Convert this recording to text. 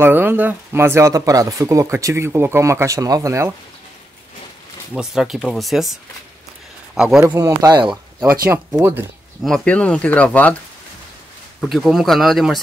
Ela anda, mas ela tá parada. Tive que colocar uma caixa nova nela. Vou mostrar aqui pra vocês. Agora eu vou montar ela. Ela tinha podre. Uma pena não ter gravado, porque como o canal é de